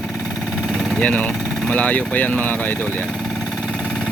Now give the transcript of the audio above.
Yan oh, malayo pa yan mga ka-idol yan.